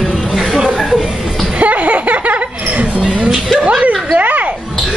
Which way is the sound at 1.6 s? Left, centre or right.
Right.